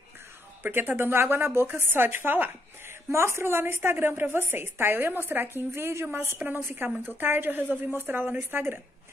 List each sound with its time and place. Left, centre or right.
0.6 s a woman's voice: right
2.9 s a woman's voice: right